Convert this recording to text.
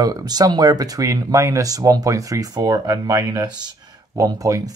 Somewhere between minus 1.34 and minus 1.3.